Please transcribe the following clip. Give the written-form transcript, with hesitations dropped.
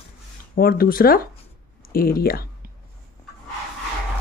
और दूसरा एरिया।